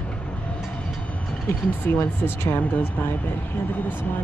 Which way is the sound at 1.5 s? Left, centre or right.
Left.